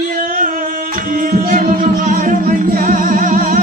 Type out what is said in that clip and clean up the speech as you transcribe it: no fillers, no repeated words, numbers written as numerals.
இந்த.